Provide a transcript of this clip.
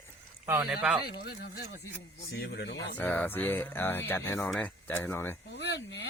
เป้าในเป้า สีไปเลยเนาะ เออ สี จัดให้น้องแหน่ จัดให้น้องแหน่ บ่เว้นแหม